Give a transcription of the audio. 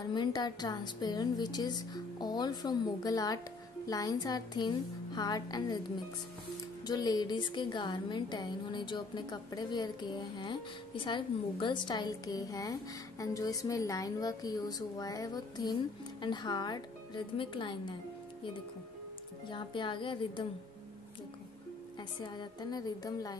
Garment are transparent, which is all from Mughal art. Lines are thin, hard and rhythmic. जो ladies के garment है, इन्होंने जो अपने कपड़े वेयर किए हैं ये सारे मुगल स्टाइल के हैं एंड जो इसमें line work use हुआ है वो thin and hard rhythmic line है। ये देखो यहाँ पे आ गया रिदम, देखो ऐसे आ जाता है ना रिदम लाइन।